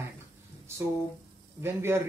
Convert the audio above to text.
So when we are